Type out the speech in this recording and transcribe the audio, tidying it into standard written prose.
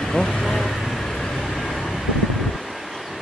No.